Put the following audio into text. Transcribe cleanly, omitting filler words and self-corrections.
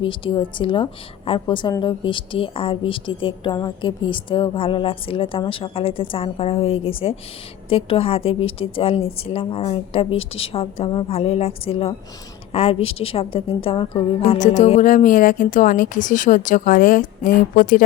বৃষ্টি হচ্ছিল আর প্রচণ্ড বৃষ্টি, আর বৃষ্টিতে একটু আমাকে ভিজতেও ভালো লাগছিল। তো আমার সকালে তো চান করা হয়ে গেছে, তো একটু হাতে বৃষ্টির জল নিচ্ছিলাম আর অনেকটা বৃষ্টির শব্দ আমার ভালোই লাগছিল। আর বৃষ্টির শব্দ কিন্তু আমার খুবই ভালো লাগে। তবুরা মেয়েরা কিন্তু অনেক কিছু সহ্য করে। প্রতিটা।